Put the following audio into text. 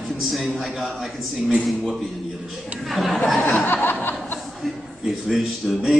I can sing Making Whoopee in Yiddish. איך וויש די.